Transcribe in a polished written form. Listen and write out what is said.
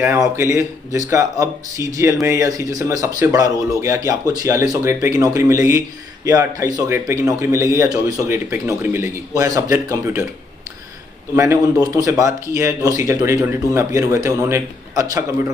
आया हूँ आपके लिए, जिसका अब CGL में या CHSL में सबसे बड़ा रोल हो गया कि आपको 4600 ग्रेड पे की नौकरी मिलेगी या 2800 ग्रेड पे की नौकरी मिलेगी या 2400 ग्रेड पे की नौकरी मिलेगी। वो है सब्जेक्ट कंप्यूटर। तो मैंने उन दोस्तों से बात की है जो CGL 2022 में अपीयर हुए थे, उन्होंने अच्छा कंप्यूटर।